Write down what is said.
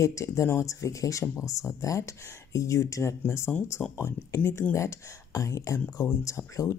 Hit the notification bell so that you do not miss out on anything that I am going to upload.